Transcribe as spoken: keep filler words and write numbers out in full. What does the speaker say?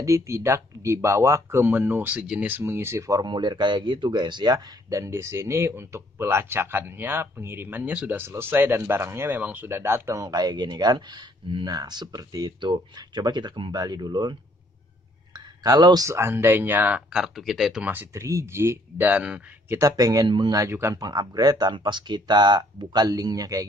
Tidak dibawa ke menu sejenis mengisi formulir kayak gitu guys ya. Dan di sini untuk pelacakannya, pengirimannya sudah selesai dan barangnya memang sudah datang kayak gini kan. Nah, seperti itu. Coba kita kembali dulu. Kalau seandainya kartu kita itu masih tiga G dan kita pengen mengajukan pengupgradean, pas kita buka linknya kayak